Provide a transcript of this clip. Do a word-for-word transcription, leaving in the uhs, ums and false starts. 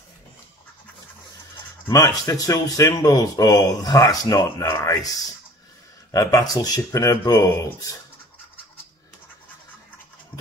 Match the two symbols. Oh, that's not nice. A battleship and a boat.